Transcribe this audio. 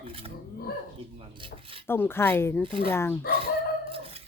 กินมันเลย ต้มไข่นะทุกอย่าง